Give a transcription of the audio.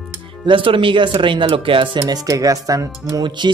Las hormigas reina lo que hacen es que gastan muchísimo.